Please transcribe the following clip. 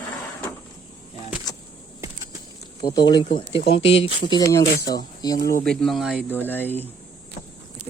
Yan. Putulin ko. Kung titignan nyo guys, oh, yung lubid mga idol ay ito.